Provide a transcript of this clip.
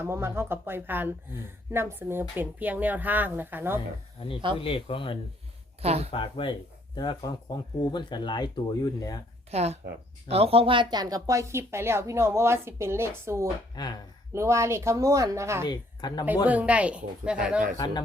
บ่มักเข้ากับปล่อยผ่าน อืม นำเสนอเป็นเพียงแนวทางนะคะเนาะ อันนี้คือเลขของอัน ค่ะ เพิ่นฝากไว้ แต่ว่าของปูมันก็หลายตัวอยู่เนี่ย ค่ะ ครับ เอาของพระอาจารย์กับปล่อยคลิปไปแล้วพี่น้องว่าสิเป็นเลขสูตร อ่า หรือว่าเลขคำนวณนะคะ เลขขันน้ำมนต์ ไปเบิ่งได้ โค้งสุดท้าย นะคะเนาะ ท้ายสุด ขันน้ำ